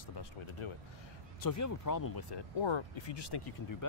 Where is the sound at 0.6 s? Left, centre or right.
Left.